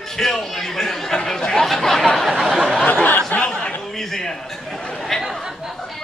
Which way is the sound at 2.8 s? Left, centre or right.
Left.